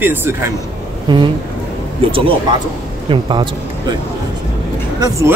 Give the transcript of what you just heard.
电视开门，总共有8种，用8种。对，那主要。